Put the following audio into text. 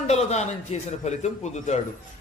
దానం చేసిన ఫలితం పొందుతాడు.